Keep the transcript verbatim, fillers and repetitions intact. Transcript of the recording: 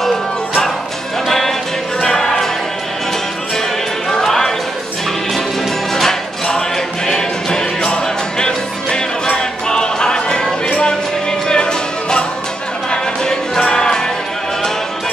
Puff the magic dragon lived by the sea and frolicked in the autumn mist in a land called I can't believe I'm singing this. Puff the magic dragon.